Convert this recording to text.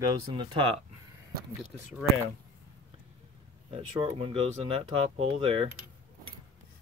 Goes in the top. Get this around. That short one goes in that top hole there.